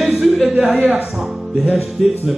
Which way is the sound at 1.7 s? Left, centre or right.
Centre.